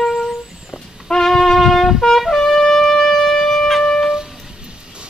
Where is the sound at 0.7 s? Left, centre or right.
Centre.